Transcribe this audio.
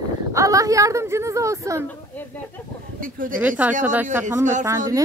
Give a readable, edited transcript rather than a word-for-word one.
Allah yardımcınız olsun. Evet arkadaşlar, hanımefendinin.